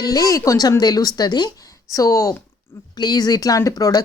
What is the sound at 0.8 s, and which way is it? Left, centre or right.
Speech, left.